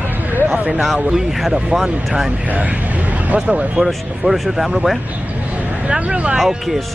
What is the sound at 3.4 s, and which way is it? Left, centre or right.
Speech, centre.